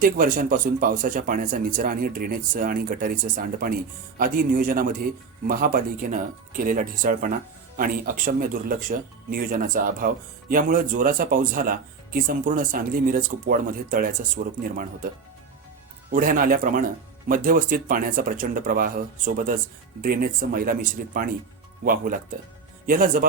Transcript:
कित्येक वर्षांपासून पावसाच्या पाण्याचा निचरा आणि ड्रेनेजचं आणि गटारीचं सांडपाणी आदी नियोजनामध्ये महापालिकेनं केलेला ढिसाळपणा आणि अक्षम्य दुर्लक्ष, नियोजनाचा अभाव यामुळे जोराचा पाऊस झाला की संपूर्ण सांगली मिरज कुपवाडमध्ये तळ्याचं स्वरूप निर्माण होतं. ओढ्या नाल्याप्रमाणे मध्यवस्तीत पाण्याचा प्रचंड प्रवाह, सोबतच ड्रेनेजचं मैला मिश्रित पाणी वाहू लागतं. याला जबाब